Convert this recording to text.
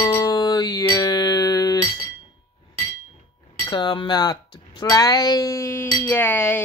Come out to play.